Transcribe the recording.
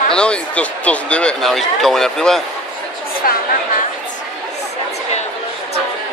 I know he just doesn't do it now, he's going everywhere. Just found that mat. To be overlooked.